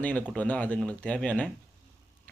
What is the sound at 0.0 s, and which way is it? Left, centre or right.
Speech, left.